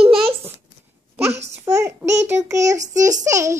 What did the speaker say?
Nice. That's for little girls to say.